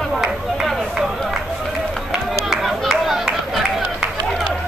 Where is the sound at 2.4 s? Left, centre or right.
Centre.